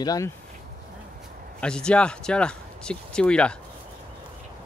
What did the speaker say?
咱也是遮啦，这位啦。